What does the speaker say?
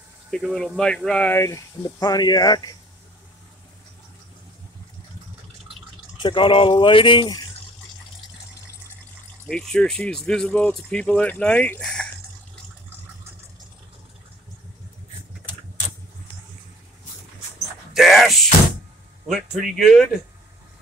Take a little night ride in the Pontiac. Check out all the lighting. Make sure she's visible to people at night. Dash lit pretty good.